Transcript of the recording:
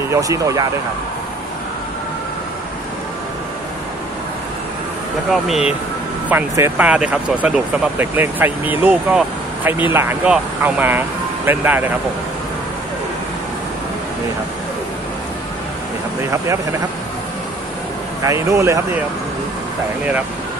โยชิโนยะด้วยครับ แล้วก็มีฟันเซต้าด้วยครับสวนสนุกสำหรับเด็กเล่นใครมีลูกก็ใครมีหลานก็เอามาเล่นได้นะครับผม นี่ครับ นี่ครับนี่ครับนี่ครับเห็นไหมครับ ไกลนู่นเลยครับนี่ครับ แสงนี่ครับ